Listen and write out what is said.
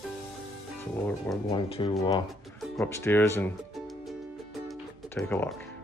So we're going to go upstairs and take a look.